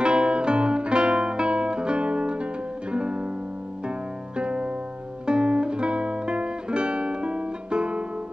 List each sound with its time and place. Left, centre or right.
0.0 s guitar: right
2.9 s music: right
4.4 s music: right